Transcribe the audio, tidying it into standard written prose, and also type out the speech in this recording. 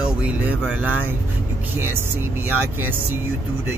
We live our life. You can't see me, I can't see you through the